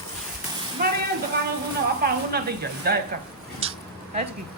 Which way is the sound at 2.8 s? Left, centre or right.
Right.